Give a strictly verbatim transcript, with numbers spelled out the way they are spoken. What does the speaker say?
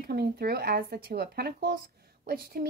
Coming through as the Two of Pentacles, which to me